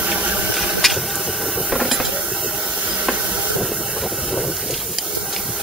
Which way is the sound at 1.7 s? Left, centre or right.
Centre.